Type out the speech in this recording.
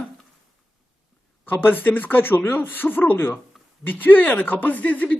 Kapasitemiz kaç oluyor? Sıfır oluyor. Bitiyor yani, kapasitesi bitiyor.